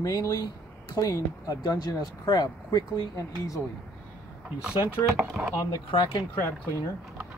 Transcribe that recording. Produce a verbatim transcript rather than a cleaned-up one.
Mainly clean a Dungeness crab quickly and easily. You center it on the Kraken crab cleaner.